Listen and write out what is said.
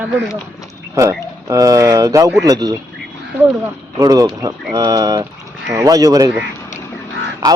गुडगाव. हां, गाव कुठलं आहे तुझं? गुडगाव. गडगाव. हां, वाजव बरं एकदा.